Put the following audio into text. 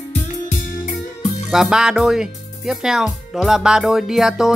Và ba đôi tiếp theo đó là ba đôi diatone.